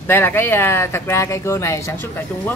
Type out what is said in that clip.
Đây là cái thật ra cây cưa này sản xuất tại Trung Quốc.